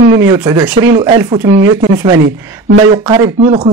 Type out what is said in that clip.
1829 و 1882، ما يقارب.